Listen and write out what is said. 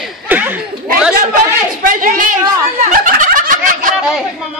Hey, jump up and spread your legs. Hey, get up quick, Mama.